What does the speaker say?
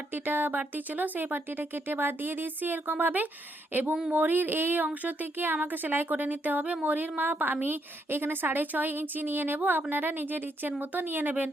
পাট্টিটা বাড়তি ছিল সেই পাট্টিটা কেটে বাদ দিয়ে দিচ্ছি এরকমভাবে। এবং মরির এই অংশ থেকে আমাকে সেলাই করে নিতে হবে। মরির মাপ আমি এখানে 6.5 ইঞ্চি নিয়ে নেব, আপনারা নিজের ইচ্ছের মতো নিয়ে নেবেন।